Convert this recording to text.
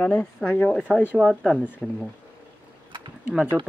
がね、最初はあったんですけども、まあちょっと。